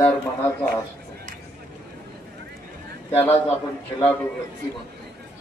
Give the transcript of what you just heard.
मनाचा असतो, त्यालाच आपण खिलाडू वृत्ती म्हणतो.